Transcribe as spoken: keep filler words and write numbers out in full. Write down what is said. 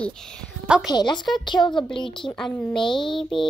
Okay, let's go kill the blue team and maybe.